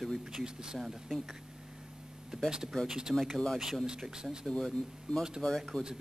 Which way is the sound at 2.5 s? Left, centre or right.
Centre.